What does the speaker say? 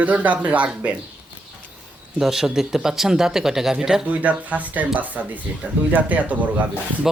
মেরুদণ্ডটা আপনি রাখবেন। দর্শক দেখতে পাচ্ছেন দাঁতে কয়টা গাভীটার? দুই দাঁত, ফার্স্ট টাইম বাচ্চা দিছে। এটা দুই দাঁতে এত বড় গাভী।